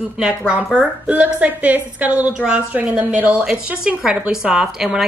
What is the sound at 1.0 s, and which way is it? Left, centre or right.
A woman's voice, centre.